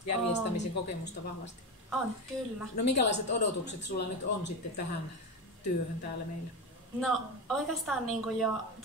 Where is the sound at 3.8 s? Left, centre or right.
Left.